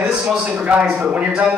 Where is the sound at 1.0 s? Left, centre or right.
Centre.